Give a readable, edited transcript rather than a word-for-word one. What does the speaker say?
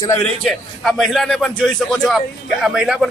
ચલાવી રહી છે. આ મહિલાને પણ જોઈ શકો છો આપ કે આ મહિલા પણ.